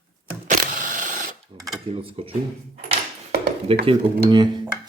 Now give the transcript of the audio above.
O, dekiel odskoczył. Dekiel ogólnie.